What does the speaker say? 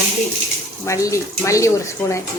மல்லி ஒரு ஸ்பூனு.